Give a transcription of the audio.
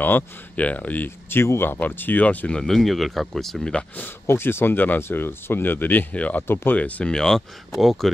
예, 이 지구가 바로 치유할 수 있는 능력을 갖고 있습니다. 혹시 손자나 손녀들이 아토피가 있으면 꼭.